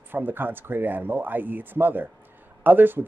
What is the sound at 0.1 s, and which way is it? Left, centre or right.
Speech, right.